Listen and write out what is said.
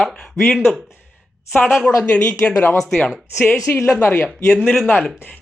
വീണ്ടും സടകുടഞ്ഞെണീക്കേണ്ട ഒരു അവസ്ഥയാണ്. ശേഷിയില്ലെന്നറിയാം, എന്നിരുന്നാലും.